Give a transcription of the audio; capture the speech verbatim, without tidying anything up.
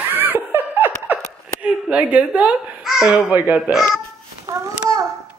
Did I get that? I hope I got that.